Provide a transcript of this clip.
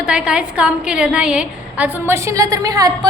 आहे, काहीच काम केलं नाही आहे अजून. मशीनला तर मी हात पण.